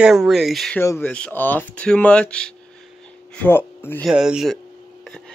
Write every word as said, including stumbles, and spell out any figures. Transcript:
Can't really show this off too much, well, because.